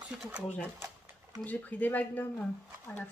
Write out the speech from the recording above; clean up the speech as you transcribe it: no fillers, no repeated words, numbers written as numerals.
Suite au congèle. Donc j'ai pris des magnums à la